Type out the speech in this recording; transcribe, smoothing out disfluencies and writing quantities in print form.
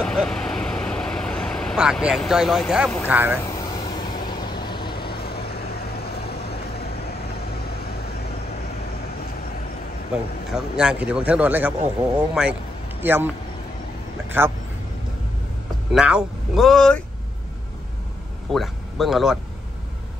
ปากแดงจ้อยลอยแท้ผู้ขานะ เบิ่งเขาย่างขึ้นเบิ่งทั้งโดนเลยครับ โอ้โห ใหม่เอี่ยมนะครับ หนาวเว้ย พูดอะ เบิ่งเอาโลด